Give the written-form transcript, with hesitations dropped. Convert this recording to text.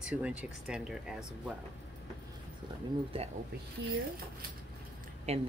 2-inch extender as well. So let me move that over here. And